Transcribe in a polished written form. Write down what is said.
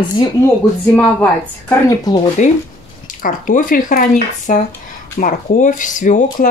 Могут зимовать корнеплоды, картофель хранится, морковь, свекла.